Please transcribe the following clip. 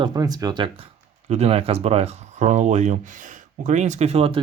В принципі, от як людина, яка збирає хронологію української філателії.